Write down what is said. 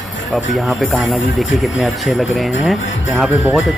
अब यहाँ पे कान्हा जी देखिए कितने अच्छे लग रहे हैं। यहाँ पे बहुत।